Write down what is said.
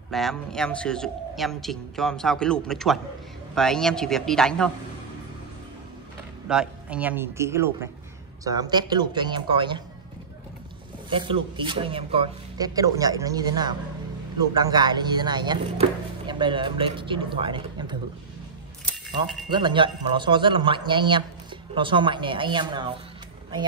Là em sử dụng, em chỉnh cho làm sao cái lụp nó chuẩn và anh em chỉ việc đi đánh thôi. Đây, anh em nhìn kỹ cái lụp này. Rồi em test cái lụp cho anh em coi nhé. Test cái lụp kỹ cho anh em coi, test cái độ nhạy nó như thế nào. Lụp đang gài lên như thế này nhé. Em đây là em lấy cái chiếc điện thoại này em thử. Đó, rất là nhạy mà nó so rất là mạnh nha anh em. Nó so mạnh này, anh em nào.